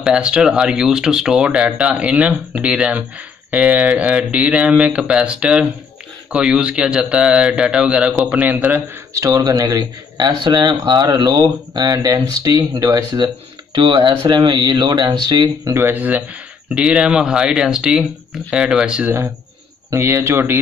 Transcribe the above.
Capacitor are used to store data in DRAM। DRAM में capacitor को use किया जाता है डाटा वगैरह को अपने अंदर स्टोर करने के लिए। SRAM are low density devices। जो SRAM है ये low density devices है। DRAM high density devices है। ये जो डी